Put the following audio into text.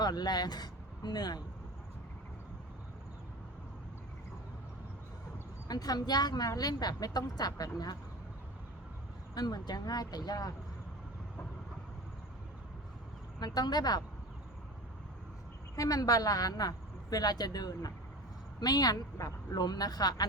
อ่อนแรงเหนื่อย มันทำยากนะเล่นแบบไม่ต้องจับแบบเนี้ย มันเหมือนจะง่ายแต่ยาก มันต้องได้แบบ ให้มัน balance อ่ะ เวลาจะเดินอ่ะ ไม่งั้นแบบล้มนะคะอัน